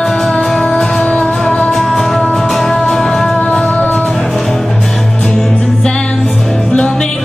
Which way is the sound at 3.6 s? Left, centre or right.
Left.